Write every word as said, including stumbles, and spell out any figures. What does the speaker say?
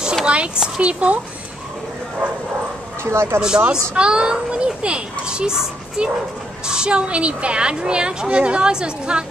She likes people. Do you like other dogs? She's, um, what do you think? She didn't show any bad reaction to other dogs. It was